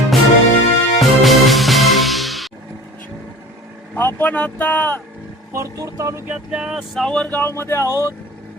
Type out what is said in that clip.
आपण आता परतूर तालुक्यातल्या सावरगावमध्ये आहोत.